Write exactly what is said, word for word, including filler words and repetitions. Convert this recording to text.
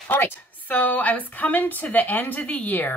All right, so I was coming to the end of the year.